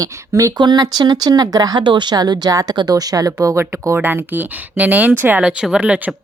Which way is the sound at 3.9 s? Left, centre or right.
Right.